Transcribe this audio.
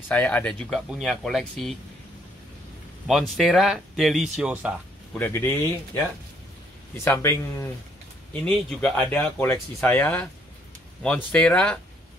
Saya ada juga punya koleksi Monstera Deliciosa. Udah gede ya. Di samping ini juga ada koleksi saya Monstera.